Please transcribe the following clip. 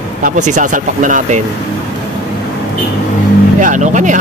Tapos isasalpak na natin. Yan, okay na yan.